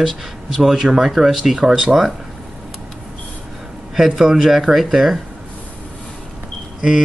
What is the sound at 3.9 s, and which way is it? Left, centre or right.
Speech, centre.